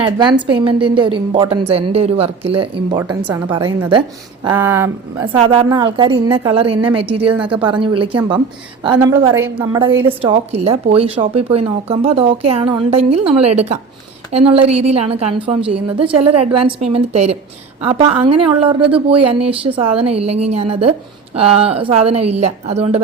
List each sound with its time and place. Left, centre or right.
0.0 s a woman's voice: centre
3.0 s a woman's voice: centre; by 23.0 s right